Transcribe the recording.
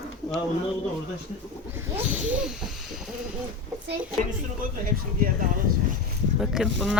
Ha, onlar o da orada işte. Senin üstünü koy da hepsini bir yerde alırsın. Bakın bunlar.